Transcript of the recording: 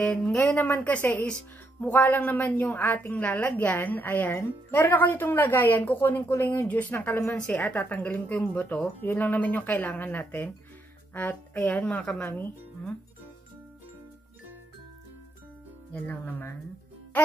Ngayon naman kasi is mukha lang naman yung ating lalagyan. Ayan. Meron ako ditong lagayan. Kukunin ko lang yung juice ng kalamansi at tatanggalin ko yung buto. Yun lang naman yung kailangan natin. At ayan mga kamami. Yan lang naman.